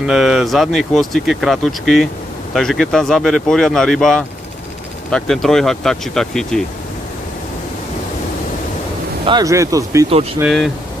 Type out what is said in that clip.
Zadný chvostík je kratučký, takže keď tam zabere poriadna ryba, tak ten trojhák tak či tak chytí. Takže je to zbytočné.